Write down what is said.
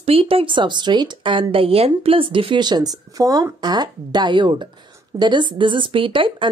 P-type substrate and the N plus diffusions form a diode. That is, this is P-type and